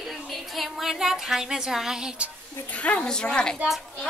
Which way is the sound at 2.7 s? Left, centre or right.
Left.